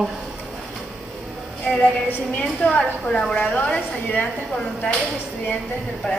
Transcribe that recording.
El agradecimiento a los colaboradores, ayudantes, voluntarios y estudiantes del.